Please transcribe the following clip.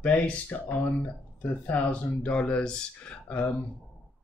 Based on the $1,000.